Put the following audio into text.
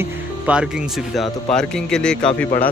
Parking सुविधा, तो parking के लिए काफ़ी बड़ा।